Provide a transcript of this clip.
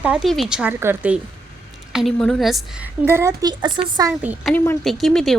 आता ती विचार करते आणि म्हणूनच घरात ती असंच सांगते आणि म्हणते की मी देव.